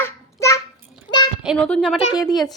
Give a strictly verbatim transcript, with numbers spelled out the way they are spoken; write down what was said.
এই নতুন জামাটা কে দিয়েছে?